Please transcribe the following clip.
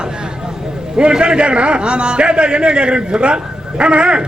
உங்களுக்கு தானே கேட்கணும். ஆமா. கேட்டா என்ன கேக்குறேன்னு சொல்றா? ஆமா.